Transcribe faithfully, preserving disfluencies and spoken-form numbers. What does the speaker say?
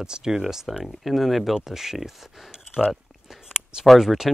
Let's do this thing. And then they built the sheath. But as far as retention,